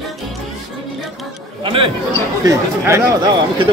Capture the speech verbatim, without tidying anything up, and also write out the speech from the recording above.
হ্যাঁ, দাও দাও, আমি খেতে।